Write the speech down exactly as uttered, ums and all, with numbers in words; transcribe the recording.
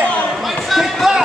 Kick left.